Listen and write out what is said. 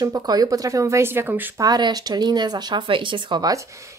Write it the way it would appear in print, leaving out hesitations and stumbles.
Pokoju potrafią wejść w jakąś szparę, szczelinę, za szafę i się schować.